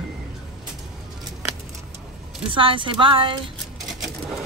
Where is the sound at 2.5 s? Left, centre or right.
Right.